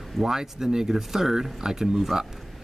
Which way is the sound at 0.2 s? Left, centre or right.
Centre.